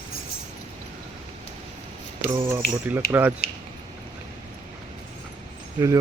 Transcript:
મિત્રો, આપણો તિલકરાજ. જોઈ લ્યો.